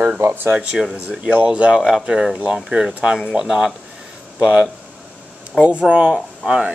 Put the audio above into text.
Heard about SagShield is it yellows out after a long period of time and whatnot, but overall, I